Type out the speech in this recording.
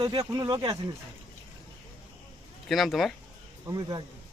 ওইদিকে কোনো লোকই আসেনি স্যার। কি নাম তোমার? অমিত বাগদি।